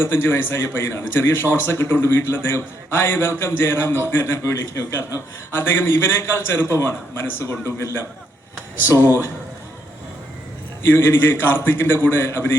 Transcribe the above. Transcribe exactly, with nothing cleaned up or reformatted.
ഇരുപത്തഞ്ച് വയസ്സായ പയ്യനാണ്. ചെറിയ ഷോർട്സ് ഒക്കെ ഇട്ടുകൊണ്ട് വീട്ടിൽ അദ്ദേഹം "ഹായ്, welcome Jayaram" എന്ന് പറഞ്ഞ് എന്നെ വിളിക്കും. കാരണം അദ്ദേഹം ഇവരെക്കാൾ ചെറുപ്പമാണ് മനസ്സുകൊണ്ടും എല്ലാം. സോ എനിക്ക് കാർത്തിക്കിന്റെ കൂടെ അഭിനയിക്കാൻ.